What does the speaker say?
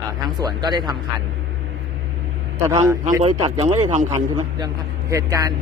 ทางสวนก็ได้ทำคัน แต่ทางบริษัทยังไม่ได้ทำคันใช่ไหม เรื่องเหตุการณ์